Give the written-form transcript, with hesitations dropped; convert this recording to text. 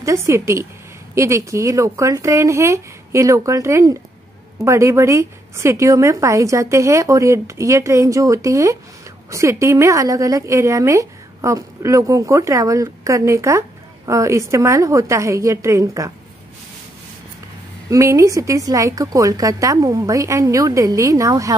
The city. ये देखिए, ये लोकल ट्रेन है। ये लोकल ट्रेन बड़ी बड़ी सिटियों में पाए जाते हैं और ये ट्रेन जो होती है, सिटी में अलग अलग एरिया में लोगों को ट्रैवल करने का इस्तेमाल होता है ये ट्रेन का। Many cities like Kolkata, Mumbai and New Delhi now have